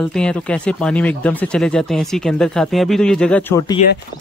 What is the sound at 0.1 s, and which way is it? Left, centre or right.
Speech, centre.